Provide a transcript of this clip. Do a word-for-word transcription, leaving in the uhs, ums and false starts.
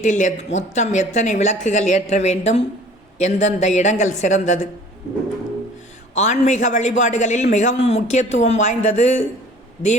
வீட்டில் மொத்தம் எத்தனை விளக்குகள் ஏற்ற வேண்டும்? எந்தெந்த இடங்கள் சிறந்தது? ஆன்மீக வழிபாடுகளில் மிகவும் முக்கியத்துவம் வாய்ந்தது. தீப.